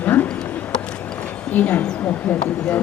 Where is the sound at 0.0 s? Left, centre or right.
Left.